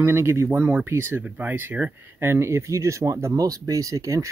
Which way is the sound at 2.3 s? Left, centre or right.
Right.